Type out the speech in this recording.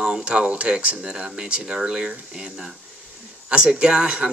Long, tall Texan that I mentioned earlier. And I said, Guy, I'm